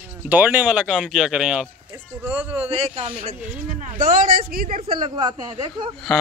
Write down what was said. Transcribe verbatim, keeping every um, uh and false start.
दौड़ने वाला काम किया करें आप। इसको रोज रोज एक काम ही लग दौड़ इसकी इधर से लगवाते हैं, देखो। हाँ।